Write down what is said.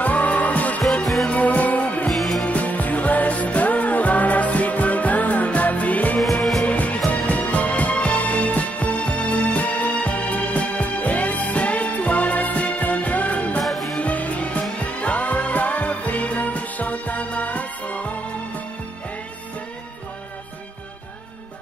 Que tu m'oublies, tu resteras la suite de ma vie. Et c'est toi la suite de ma vie. Dans la ville chante un maçon. Et c'est toi la suite de ma